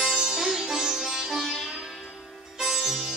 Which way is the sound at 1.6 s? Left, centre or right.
Centre.